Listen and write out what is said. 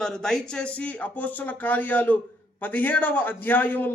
దయచేసి అపోస్తల కార్యాలు 17వ అధ్యాయములో.